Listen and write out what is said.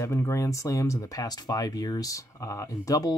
Grand Slams in the past 5 years in doubles.